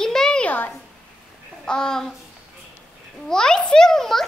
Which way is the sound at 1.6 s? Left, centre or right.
Centre.